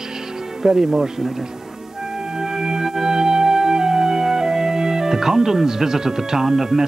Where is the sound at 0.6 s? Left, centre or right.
Centre.